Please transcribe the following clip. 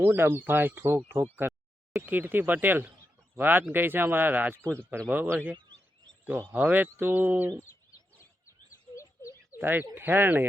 હું ડંફાઈ ઠોક ઠોક કર. કીર્તિ પટેલ, વાત ગઈ છે અમારા રાજપૂત પર, બરાબર છે? તો હવે તું તારી ઠેર નહીં.